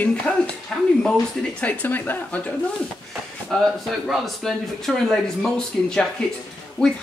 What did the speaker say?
Coat. How many moles did it take to make that? I don't know. So rather splendid Victorian ladies moleskin jacket with